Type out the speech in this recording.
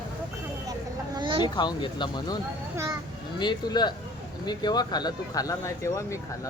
तू खाऊन घेतलं म्हणून. मी खाऊन घेतला म्हणून? हा. मी केव्हा खाला? तू खाला नाही तेव्हा मी खाला.